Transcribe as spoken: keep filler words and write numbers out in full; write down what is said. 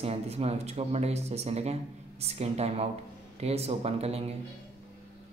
इसमें हो चुका अपना जैसे लेके screen time out, ठीक है, इसे ओपन कर लेंगे।